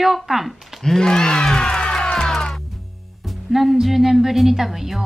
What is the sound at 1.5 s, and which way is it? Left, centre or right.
Music, left.